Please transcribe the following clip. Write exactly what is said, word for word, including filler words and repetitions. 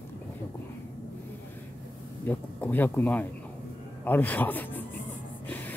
ごひゃくまん、約ごひゃくまんえんのアルファード。